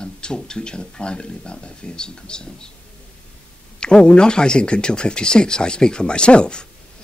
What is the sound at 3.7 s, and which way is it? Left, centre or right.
Speech, centre.